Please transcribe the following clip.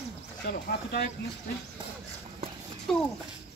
चलो हाथ उठाए। 2।